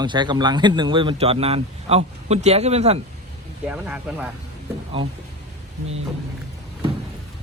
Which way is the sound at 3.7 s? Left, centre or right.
Centre.